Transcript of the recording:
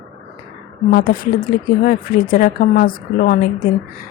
মাথা ফেলে দিলে কি হয়, ফ্রিজে রাখা মাছগুলো অনেক দিন।